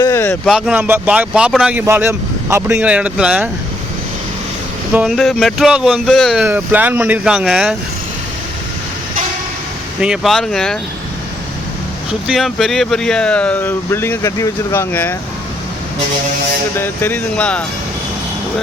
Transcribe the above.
பாப்பநாயக்கன்பாளையம் அப்படிங்கிற இடத்துல இப்போ வந்து மெட்ரோவுக்கு வந்து பிளான் பண்ணியிருக்காங்க. நீங்கள் பாருங்கள், சுற்றியும் பெரிய பெரிய பில்டிங்கை கட்டி வச்சுருக்காங்க. தெரியுதுங்களா?